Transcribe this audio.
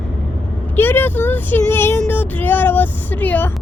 Görüyorsunuz, şimdi elinde oturuyor, arabası sürüyor.